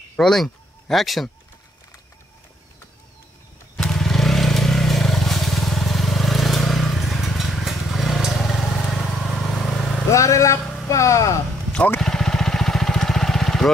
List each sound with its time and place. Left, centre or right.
0.1 s speech: centre
3.7 s vehicle: centre
10.1 s vehicle: left
10.6 s a sound: centre
10.9 s a sound: left
12.0 s vehicle: centre